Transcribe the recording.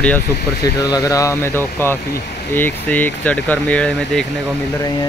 बढ़िया super seeder लग रहा हमें तो, काफ़ी एक से एक चढ़कर मेले में देखने को मिल रहे हैं।